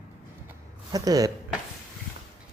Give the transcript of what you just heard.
ถ้าเกิด